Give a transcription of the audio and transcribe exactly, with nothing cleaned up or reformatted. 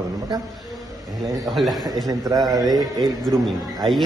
Acá. Es la, hola, es la entrada de el grooming. Ahí.